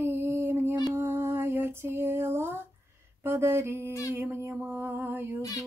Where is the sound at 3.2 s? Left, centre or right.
Right.